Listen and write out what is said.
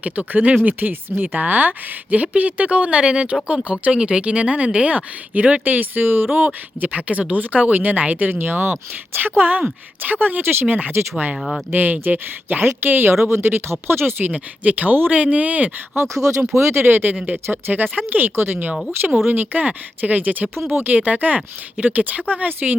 이렇게 또 그늘 밑에 있습니다. 이제 햇빛이 뜨거운 날에는 조금 걱정이 되기는 하는데요. 이럴 때일수록 이제 밖에서 노숙하고 있는 아이들은요, 차광 해주시면 아주 좋아요. 네, 이제 얇게 여러분들이 덮어줄 수 있는, 이제 겨울에는 그거 좀 보여드려야 되는데 제가 산 게 있거든요. 혹시 모르니까 제가 이제 제품 보기에다가 이렇게 차광할 수 있는.